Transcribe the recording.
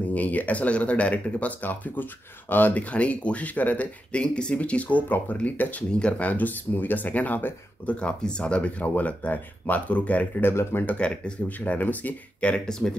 नहीं है ये। ऐसा लग रहा था डायरेक्टर के पास काफ़ी कुछ दिखाने की कोशिश कर रहे थे, लेकिन किसी भी चीज़ को वो प्रॉपरली टच नहीं कर पाया। जो इस मूवी का सेकंड हाफ है वो तो काफ़ी ज़्यादा बिखरा हुआ लगता है। बात करूँ कैरेक्टर डेवलपमेंट और कैरेक्टर्स के पीछे डायनामिक्स की, कैरेक्टर्स में इतनी